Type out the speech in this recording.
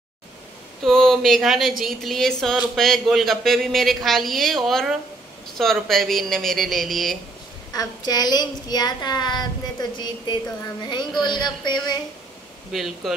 तो मेघा ने जीत लिए 100 रुपये, गोलगप्पे भी मेरे खा लिए और 100 रुपये भी इनने मेरे ले लिए। अब चैलेंज किया था आपने तो जीतते तो हम हैं ही गोलगप्पे में। बिल्कुल।